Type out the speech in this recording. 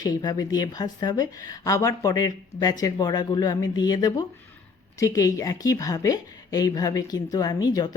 সেইভাবে দিয়ে ভাজতে হবে। আবার পরের ব্যাচের বড়াগুলো আমি দিয়ে দেব ঠিক এই একইভাবে। এইভাবে কিন্তু আমি যত